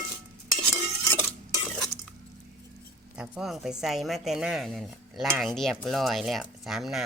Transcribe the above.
ตาฟองไปใส่มาแต่หน้านั่นล่ะล้างเรียบร้อยแล้วสามน้ำ